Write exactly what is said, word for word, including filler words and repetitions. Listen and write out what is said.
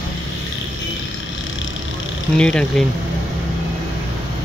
Neat and clean.